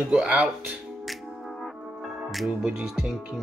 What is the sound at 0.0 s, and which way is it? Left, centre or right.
Speech, centre.